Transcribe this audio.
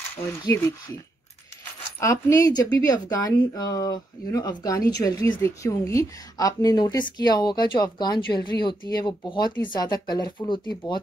और ये देखिए, आपने जब भी अफगानी ज्वेलरीज देखी होंगी, आपने नोटिस किया होगा जो अफ़गान ज्वेलरी होती है वो बहुत ही ज़्यादा कलरफुल होती है, बहुत।